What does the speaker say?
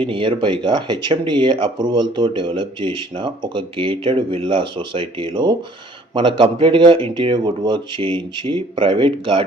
Near బైగా HMDA అప్రూవల్తో develop చేసిన ఒక gated villa సొసైటీలో మన కంప్లీట్గా interior wood work చేయించి ప్రైవేట్ గార్డెన్.